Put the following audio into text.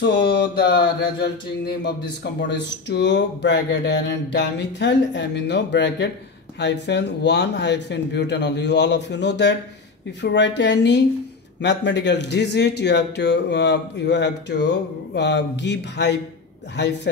So the resulting name of this compound is 2 bracket and dimethyl amino bracket hyphen 1 hyphen butanol. You all of you know that if you write any mathematical digit, you have to give hyphen.